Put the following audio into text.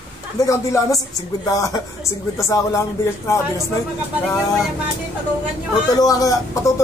Hindi, kaunti lang, ano, 50 sako lang ang bigas na. Makabalik yung mayamani, tulungan nyo ha. Tutulungan ka,.